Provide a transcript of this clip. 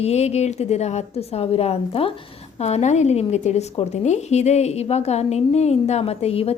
ಹೇಗೆ ಹೇಳ್ತಿದ್ದೀರಾ 10,000 ಅಂತ? ನಾನಿಲ್ಲಿ ನಿಮಗೆ ತಿಳಿಸ್ಕೊಡ್ತೀನಿ. ಇದೇ ಇವಾಗ ನಿನ್ನೆಯಿಂದ ಮತ್ತು ಇವತ್ತು.